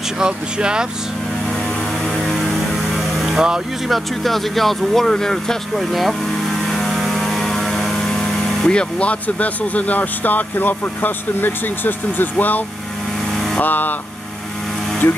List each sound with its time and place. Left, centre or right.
0.2 s speech: centre
2.1 s vehicle: centre
3.9 s speech: centre
5.9 s vehicle: centre
8.6 s speech: centre; by 12.6 s left
13.3 s vehicle: centre
13.6 s speech: left
15.0 s speech: left